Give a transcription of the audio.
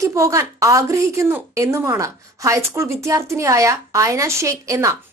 പോകാൻ ആഗ്രഹിക്കുന്നു എന്നുമാണ് ഹൈസ്കൂൾ വിദ്യാർത്ഥിനിയായ അയന ഷെയ്ഖ് എന്ന